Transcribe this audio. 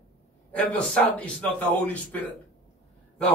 And the Son is not the Holy Spirit. The